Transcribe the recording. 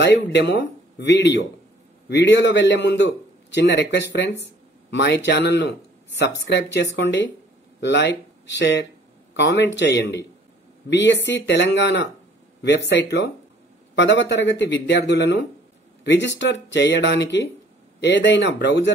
Live demo video. వీడియోలో వెళ్లే ముందు చిన్న రిక్వెస్ట్ ఫ్రెండ్స్, మా ఈ ఛానల్ను సబ్స్క్రైబ్ చేసుకోండి, like, share, comment చేయండి. బిఎస్సి తెలంగాణ వెబ్సైట్లో 10వ తరగతి విద్యార్థులను రిజిస్టర్ చేయడానికి ఏదైనా బ్రౌజర్.